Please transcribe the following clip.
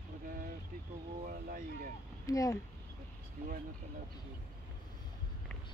For the people who are lying there. Yeah. But you are not allowed to do that.